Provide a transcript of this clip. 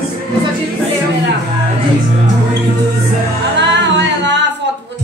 Eu só tiro o seu. Olha lá, olha lá a foto bonita.